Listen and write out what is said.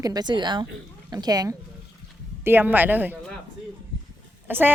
ขึ้นไปซื้อเอา น้ำแข็ง เตรียมไว้เลย แซ